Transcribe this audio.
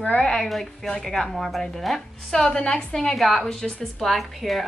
I like feel like I got more, but I didn't. So the next thing I got was just this black pair